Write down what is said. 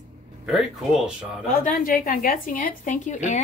Very cool, Shauna. Well done, Jake, on guessing it. Thank you, Aaron.